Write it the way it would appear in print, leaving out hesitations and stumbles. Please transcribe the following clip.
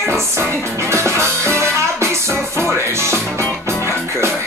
How could I be so foolish? How could I?